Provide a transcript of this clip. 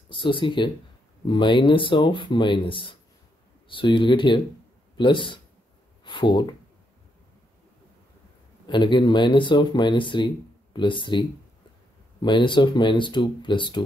So see here, minus of minus, so you'll get here plus 4, and again minus of minus 3 plus 3, minus of minus 2 plus 2.